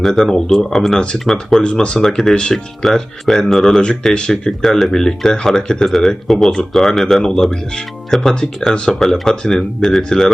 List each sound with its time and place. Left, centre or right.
0.0 s speech: centre
0.9 s speech: centre
1.2 s speech: centre
1.6 s speech: left
2.0 s speech: centre
2.8 s speech: centre
4.1 s speech: centre
4.6 s speech: centre
8.7 s speech: centre
9.0 s speech: centre